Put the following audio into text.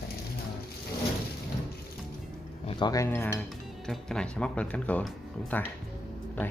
Có cái này sẽ móc lên cánh cửa của chúng ta. Đây.